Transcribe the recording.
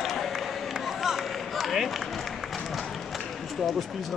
Du skal op og spise.